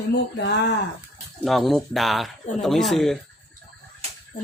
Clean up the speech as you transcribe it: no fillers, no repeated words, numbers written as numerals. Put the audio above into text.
มุกดา น้องมุกดา ต้องมีชื่อ